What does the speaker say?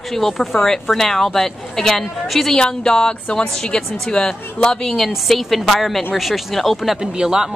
Actually will prefer it for now, but again, she's a young dog, so once she gets into a loving and safe environment, we're sure she's going to open up and be a lot more.